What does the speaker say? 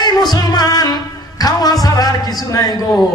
মুসলমান, খাওয়া ছাড়া আর কিছু নাই গো।